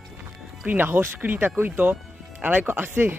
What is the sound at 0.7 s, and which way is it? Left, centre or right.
Speech, right.